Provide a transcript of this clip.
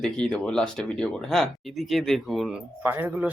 দেখিয়ে দেবো লাস্টে ভিডিও করে। হ্যাঁ, এদিকে দেখুন পায়রাগুলো।